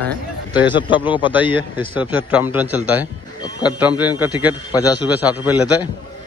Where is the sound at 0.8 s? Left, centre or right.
Centre.